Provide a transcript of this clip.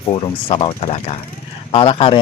Purong sabaw talaga. Para ka rin.